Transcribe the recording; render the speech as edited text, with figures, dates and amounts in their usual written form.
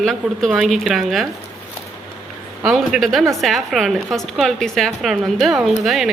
எல்லாம் கொடுத்து வாங்கிக்கிறாங்க. அவங்கக்கிட்ட தான் நான் saffron, first quality saffron வந்து அவங்க தான் எனக்கு.